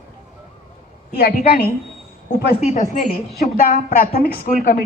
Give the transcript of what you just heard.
या ठिकाणी उपस्थित असलेले शुभदा प्राथमिक स्कूल कमिटी.